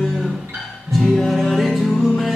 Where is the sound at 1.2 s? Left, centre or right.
Centre.